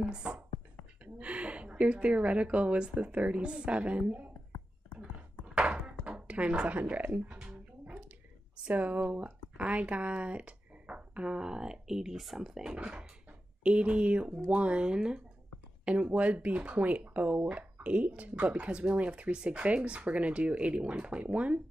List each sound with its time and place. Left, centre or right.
0.0 s beatboxing: centre
1.0 s speech: right
5.5 s a sound: right
6.8 s speech: right
7.5 s music: right
8.6 s speech: right; by 12.7 s centre
12.7 s speech: right